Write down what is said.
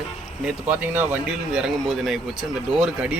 நேற்று பார்த்தீங்கன்னா வண்டியிலேருந்து இறங்கும்போது என்ன ஆகி போச்சு, அந்த டோருக்கு அடி.